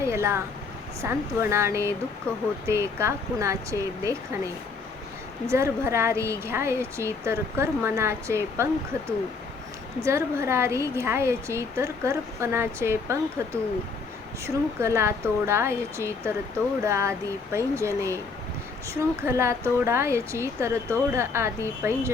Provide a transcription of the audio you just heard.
सांत्वनाने दुःख होते का कुणाचे देखणे. जर भरारी घ्यायची तर कर मनाचे पंख तू. जर भरारी घ्यायची तर कर मनाचे पंख तू. शृंखला तोडायची तर तोड आधी पैंजणे. शृंखला तोडायची तर तोड आधी पैंजणे.